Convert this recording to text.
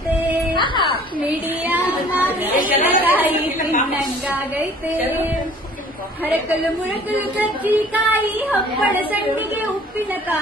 ಮಿಡಿಯ ಮಾವಿನಕಾಯಿ ತಿನ್ನಂಗಾಗೈತೆ. ಹರಕಲು ಮುರಕಲು ಕಜ್ಜಿಕಾಯಿ, ಹಪ್ಪಳ ಸಂಡಿಗೆ ಉಪ್ಪಿನಕಾಯಿ.